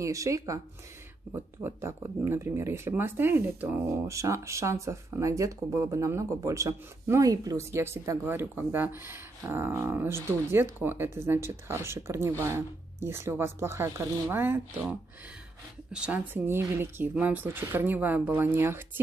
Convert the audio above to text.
Шейка, вот так вот, например, если бы мы оставили, то шансов на детку было бы намного больше. Но и плюс, я всегда говорю, когда жду детку, это значит хорошая корневая. Если у вас плохая корневая, то шансы невелики. В моем случае корневая была не ахти.